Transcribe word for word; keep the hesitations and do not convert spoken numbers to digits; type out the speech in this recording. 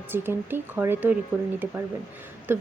চিকেনটি ঘরে তৈরি করে নিতে পারবেন। তো।